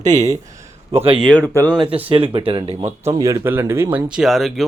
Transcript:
ఒక 7 పిల్లల్ని అయితే సేలుకి పెట్టారండి. మొత్తం 7 పిల్లలండి ఇవి. మంచి ఆరోగ్యం.